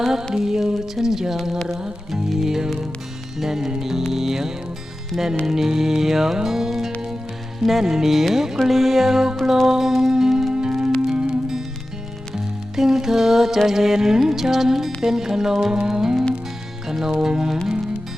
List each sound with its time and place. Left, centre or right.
0.0 s music: centre